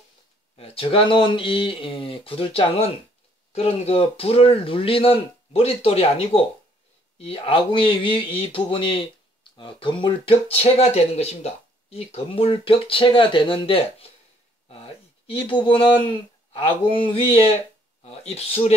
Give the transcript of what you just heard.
제가 놓은 이 구들장은 그런 그 불을 눌리는 머릿돌이 아니고 이 아궁이 위 이 부분이 건물 벽체가 되는 것입니다. 이 건물 벽체가 되는데 이 부분은 아궁 위에 입술에.